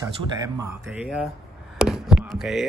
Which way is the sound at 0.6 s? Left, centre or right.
Centre.